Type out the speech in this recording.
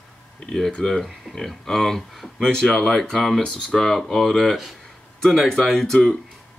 Yeah, cause yeah. Make sure y'all like, comment, subscribe, all that. Till next time, YouTube.